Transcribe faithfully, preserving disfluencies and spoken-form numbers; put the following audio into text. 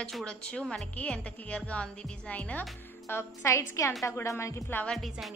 చూడొచ్చు మనకి ఎంత క్లియర్గా ఉంది డిజైన్. సైడ్స్కి అంతా కూడా మనకి ఫ్లవర్ డిజైన్.